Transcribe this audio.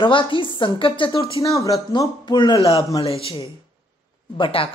કરવાથી સંકટ ચતુર્થીના વ્રતનો પૂર્ણ લાભ મળે છે. બટાકા.